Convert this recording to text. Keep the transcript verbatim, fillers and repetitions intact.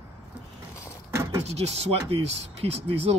Is to just sweat these pieces, these little